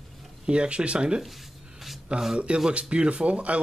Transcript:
He actually signed it. It looks beautiful. I